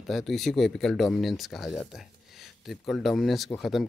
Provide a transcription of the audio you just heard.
है, तो इसी को एपिकल डोमिनेंस कहा जाता है। तो एपिकल डोमिनेंस को ख़त्म।